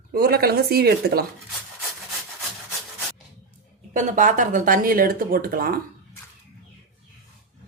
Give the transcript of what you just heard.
உருளைக்கிழங்கு சீவி எடுத்துக்கலாம். இப்போ இந்த பாத்திரத்தில் தண்ணியில் எடுத்து போட்டுக்கலாம்.